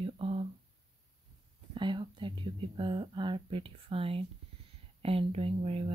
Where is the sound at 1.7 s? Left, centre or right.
Centre.